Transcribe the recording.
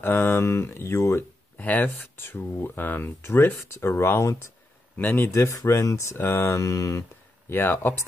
You have to drift around many different obstacles.